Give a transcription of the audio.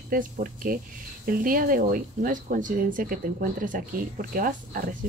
Porque el día de hoy no es coincidencia que te encuentres aquí, porque vas a recibir.